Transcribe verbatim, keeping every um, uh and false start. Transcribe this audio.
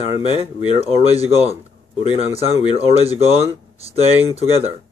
삶에 we'll always go on. 우리는 항상 we'll always go on staying together.